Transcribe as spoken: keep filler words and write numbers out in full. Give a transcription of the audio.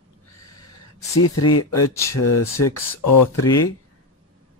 سي ثلاثة إتش ستة أو ثلاثة.